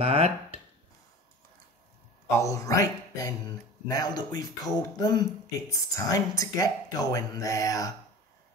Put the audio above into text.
Lad. All right then, now that we've called them, it's time to get going there.